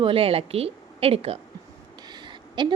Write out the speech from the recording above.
പോലെ ഇളക്കി എടുക്കുക. എന്റെ.